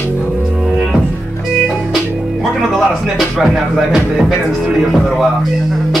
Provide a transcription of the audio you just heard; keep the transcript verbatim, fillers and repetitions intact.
I'm working with a lot of snippets right now because I've been in the studio for a little while.